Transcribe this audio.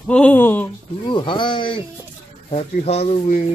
Oh. Ooh, hi. Happy Halloween.